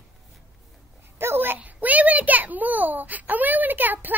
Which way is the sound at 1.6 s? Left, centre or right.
Right.